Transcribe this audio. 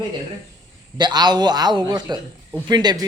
ಆ ಹೋಗುವಷ್ಟು ಉಪ್ಪಿನ ಡಬ್ಬಿ.